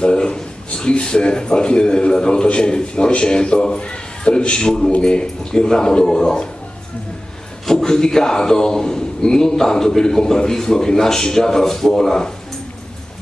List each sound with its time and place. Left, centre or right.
0.0 s a man's voice: left
7.6 s a man's voice: centre